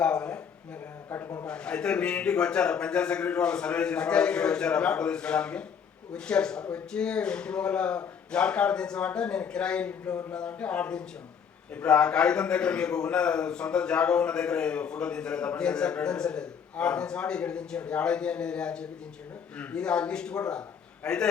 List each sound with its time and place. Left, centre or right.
0.0 s a man's voice: centre
1.5 s a man's voice: centre